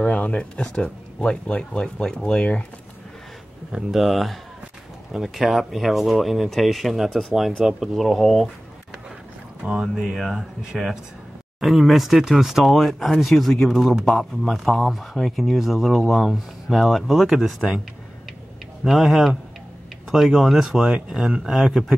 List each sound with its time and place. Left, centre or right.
0.0 s speech: left
3.9 s speech: centre
9.6 s speech: centre
10.0 s speech: centre
11.6 s speech: centre
18.9 s speech: centre